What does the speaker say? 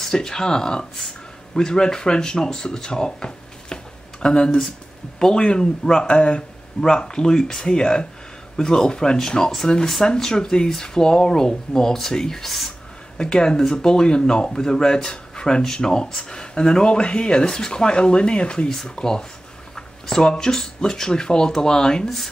Stitch hearts with red French knots at the top, and then there's bullion wrapped loops here with little French knots, and in the centre of these floral motifs, again there's a bullion knot with a red French knot, and then over here, this was quite a linear piece of cloth, so I've just literally followed the lines.